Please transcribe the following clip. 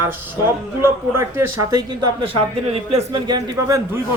আর সবগুলো প্রোডাক্টের সাথেই কিন্তু আপনি 7 দিনের রিপ্লেসমেন্ট গ্যারান্টি পাবেন, 2 বছর।